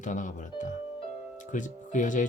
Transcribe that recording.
떠나가 버렸다. 그 여자의.